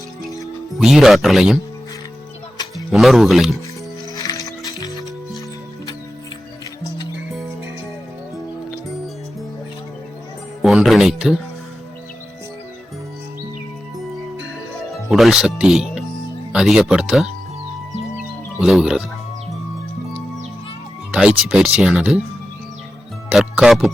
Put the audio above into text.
உயிர் ஆற்றலையும் உணர்வுகளையும் ஒன்றிணைத்து உடல் சக்தியை அதிகப்படுத்த உதவுகிறது. தாய்ச்சி பயிற்சியானது தற்காப்பு.